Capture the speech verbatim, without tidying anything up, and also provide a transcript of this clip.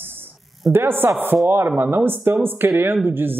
Dessa forma, não estamos querendo dizer